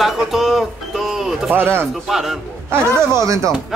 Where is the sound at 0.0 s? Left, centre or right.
Centre.